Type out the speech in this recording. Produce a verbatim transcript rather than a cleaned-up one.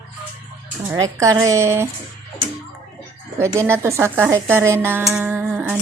Kare-kare. Pwede na to sa kare-kare na.